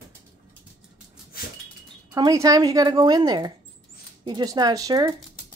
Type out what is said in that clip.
How many times you got to go in there? You just not sure?